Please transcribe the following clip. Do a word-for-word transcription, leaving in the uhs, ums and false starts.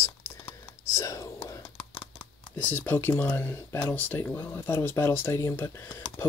So, this is Pokemon Battle State. Well, I thought it was Battle Stadium, but